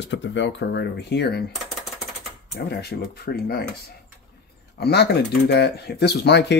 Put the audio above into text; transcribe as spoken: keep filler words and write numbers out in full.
Just put the Velcro right over here, and that would actually look pretty nice. I'm not gonna do that. If this was my case,